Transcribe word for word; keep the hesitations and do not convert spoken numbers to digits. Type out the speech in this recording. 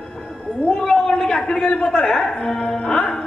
ఊర్లో వాళ్ళకి ఎక్కడికి వెళ్ళిపోతారే? ఆ?